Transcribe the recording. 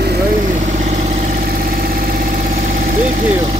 Rainy. Big hill.